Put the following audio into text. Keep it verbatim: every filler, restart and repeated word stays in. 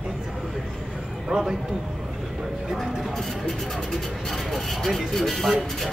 But they buy two. Then they say